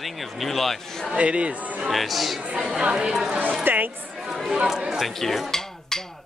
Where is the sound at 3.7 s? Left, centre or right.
Right.